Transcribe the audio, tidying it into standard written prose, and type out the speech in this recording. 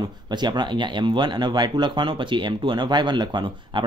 પછી આપણે અહીંયા M1 અને Y2 લખવાનું, પછી M2 અને Y1 લખવાનું. આપણે.